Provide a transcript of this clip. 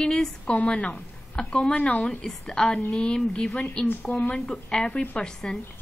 Is common noun. A common noun is a name given in common to every person.